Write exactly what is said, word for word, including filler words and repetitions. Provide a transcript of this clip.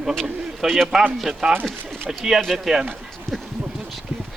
То є бабця, так? А чия дитина?